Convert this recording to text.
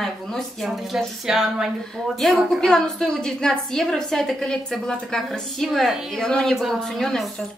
Его носит, я его не ношу. Letztes Jahr an meinem Geburtstag. Я его купила, оно стоило 19 евро. Вся эта коллекция была такая красивая, и оно не было уцененное, я его сразу.